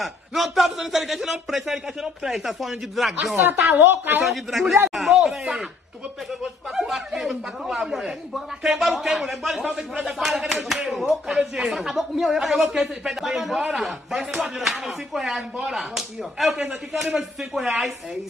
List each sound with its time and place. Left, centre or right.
0.0 s a man's voice: centre
3.7 s speech: right
4.2 s a man's voice: centre
6.7 s a man's voice: centre